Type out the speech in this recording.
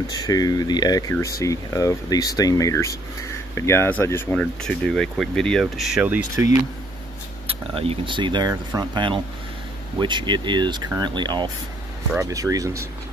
To the accuracy of these Stimpmeters. But guys, I just wanted to do a quick video to show these to you. You can see there the front panel, which it is currently off for obvious reasons.